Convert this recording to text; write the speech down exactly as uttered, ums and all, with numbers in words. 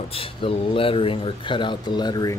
The lettering, or cut out the lettering.